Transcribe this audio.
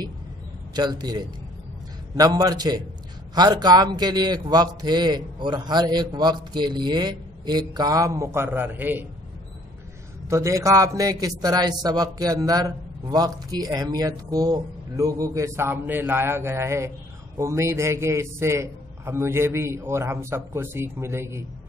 चलती रहती। नंबर 6, हर काम के लिए एक वक्त है और हर एक वक्त के लिए एक काम मुकर्रर है। तो देखा आपने किस तरह इस सबक के अंदर वक्त की अहमियत को लोगों के सामने लाया गया है। उम्मीद है कि इससे हम मुझे भी और हम सबको सीख मिलेगी।